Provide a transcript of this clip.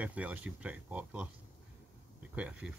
Definitely seemed pretty popular. Quite a few.